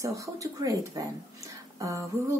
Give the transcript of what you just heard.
So how to create them? We will